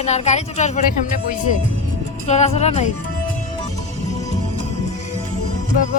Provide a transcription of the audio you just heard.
আর গাড়ি উঠার পরে কেমনে বইছে, লড়াচড়া নাই বাবা।